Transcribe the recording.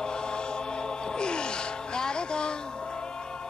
Da da da.